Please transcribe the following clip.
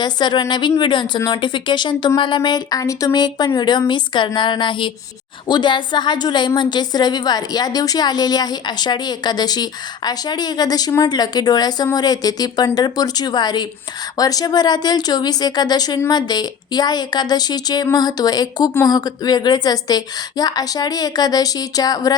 सर्व नवीन व्हिडिओंचं नोटिफिकेशन तुम्हाला मिळेल आणि तुम्ही एक पण व्हिडिओ मिस करणार नाही. उद्या 6 जुलै म्हणजेच रविवार या दिवशी आलेली आहे आषाढी एकादशी. आषाढी एकादशी म्हटलं की डोळ्यासमोर येते ती पंढरपूरची वारी. वर्षभरातील 24 एकादशींमध्ये या एकादशीचे महत्त्व एक खूप वेगळेच असते. या आषाढी एकादशीच्या व्रत.